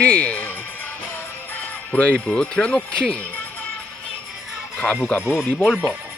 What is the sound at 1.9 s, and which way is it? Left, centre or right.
Speech, centre.